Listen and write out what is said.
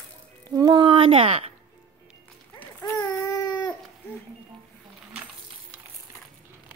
Lana.